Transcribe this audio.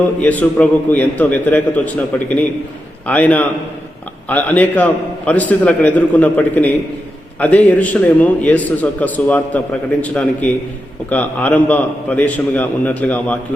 యేసు ప్రభుకు ఎంతో వ్యతిరేకత వచ్చినప్పటికీ, ఆయన అనేక పరిస్థితులు అక్కడ ఎదుర్కొన్నప్పటికీ, అదే యెరూషలేము యేసు యొక్క సువార్త ప్రకటించడానికి ఒక ఆరంభ ప్రదేశముగా ఉన్నట్లుగా వాక్యం.